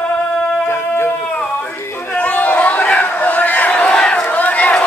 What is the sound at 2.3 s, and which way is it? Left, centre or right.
Crowd, left.